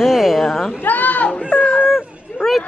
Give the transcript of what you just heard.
There. Right.